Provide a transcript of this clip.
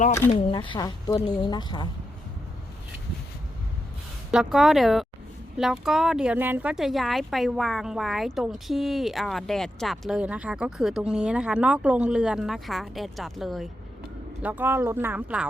รอบหนึ่งนะคะ ตัวนี้นะคะ แล้วก็เดี๋ยวแนนก็จะย้ายไปวางไว้ตรงที่แดดจัดเลยนะคะ ก็คือตรงนี้นะคะ นอกโรงเรือนนะคะ แดดจัดเลย แล้วก็รดน้ำเปล่า